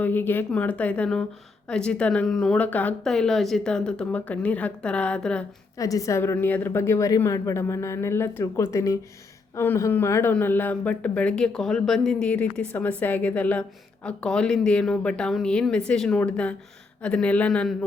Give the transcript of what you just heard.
ಹೀಗೆ ಯಾಕೆ ಮಾಡ್ತಾ ಇದ್ದಾನೋ ಅಜಿತ, ನಂಗೆ ನೋಡೋಕೆ ಆಗ್ತಾ ಇಲ್ಲ ಅಜಿತ ಅಂತ ತುಂಬ ಕಣ್ಣೀರು ಹಾಕ್ತಾರೆ. ಆದ್ರೆ ಅಜಿತ್ ಸಾಹೇಬರು, ನೀ ಅದ್ರ ಬಗ್ಗೆ ವರಿ ಮಾಡಬೇಡಮ್ಮ, ನಾನೆಲ್ಲ ತಿಳ್ಕೊಳ್ತೀನಿ, ಅವ್ನು ಹಂಗೆ ಮಾಡೋನಲ್ಲ. ಬಟ್ ಬೆಳಗ್ಗೆ ಕಾಲ್ ಬಂದಿಂದ ಈ ರೀತಿ ಸಮಸ್ಯೆ ಆಗ್ಯದಲ್ಲ, ಆ ಕಾಲಿಂದ ಏನು, ಬಟ್ ಅವ್ನು ಏನು ಮೆಸೇಜ್ ನೋಡ್ದ ಅದನ್ನೆಲ್ಲ ನಾನು.